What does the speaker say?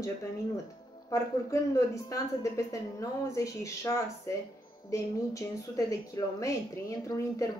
Pe minut, parcurgând o distanță de peste 96.500 de kilometri într-un interval.